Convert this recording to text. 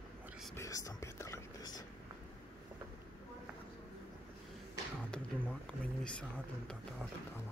Var izbiest un piedalīties. Atraduma akmeņi visādi un tā tālāk, tā tālāk.